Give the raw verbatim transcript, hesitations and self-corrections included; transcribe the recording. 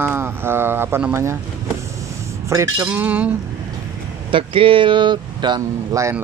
eh, apa namanya, Freedom, Dekil, dan lain-lain.